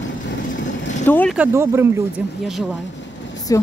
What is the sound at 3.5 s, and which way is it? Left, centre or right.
Speech, centre.